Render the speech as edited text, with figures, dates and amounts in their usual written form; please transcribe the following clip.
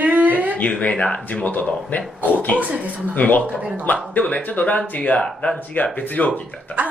ね、有名な地元のね、大きい。高校生でそんなの食べるの？まあでもね、ちょっとランチが別料金だった。